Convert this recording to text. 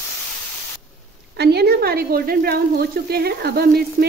Onion हमारे golden brown हो चुके हैं। अब हम इसमें